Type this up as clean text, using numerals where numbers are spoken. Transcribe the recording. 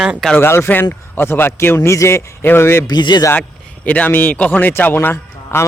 কারো গার্লফ্রেন্ড অথবা কেউ নিজে এভাবে ভিজে যাক, এটা আমি কখনোই চাবো না।